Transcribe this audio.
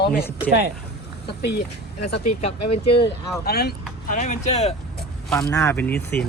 นี่17 ใช่ Street Street กับ Adventure เอา อันนั้น Adventure ความหน้าเป็น Nissin.